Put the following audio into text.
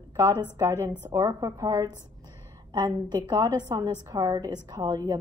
Goddess Guidance Oracle cards. And the goddess on this card is called